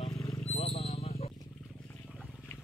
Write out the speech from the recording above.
Bawa Bang Ama.